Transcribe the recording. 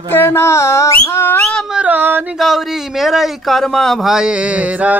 हाम्रो नि गौरी मेरै कर्म भएर।